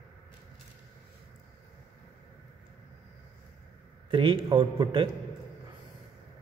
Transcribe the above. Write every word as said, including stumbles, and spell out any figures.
Three output.